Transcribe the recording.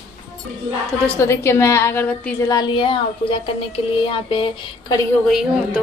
तो दोस्तों देखिए मैं अगरबत्ती जला ली है और पूजा करने के लिए यहाँ पे खड़ी हो गई हूँ। तो।